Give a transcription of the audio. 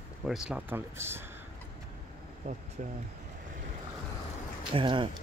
Where Zlatan lives. But.